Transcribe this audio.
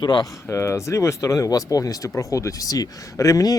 Турах з лівої сторони у вас повністю проходять всі ремні.